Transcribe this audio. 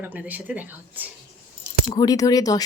আপনাদের সাথে দেখা হচ্ছে। ঘড়ি ধরে 10।